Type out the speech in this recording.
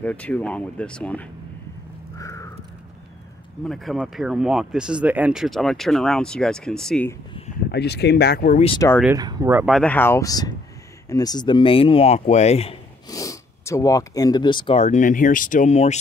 Go too long with this one. I'm gonna come up here and walk. This is the entrance. I'm gonna turn around so you guys can see. I just came back where we started. We're up by the house, and this is the main walkway to walk into this garden. And here's still more.